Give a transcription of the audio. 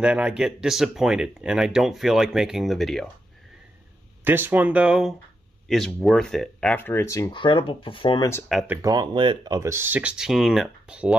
Then I get disappointed and I don't feel like making the video. This one though is worth it. After its incredible performance at the gauntlet of a 16 plus.